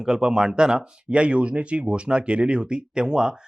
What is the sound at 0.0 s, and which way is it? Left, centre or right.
Speech, centre.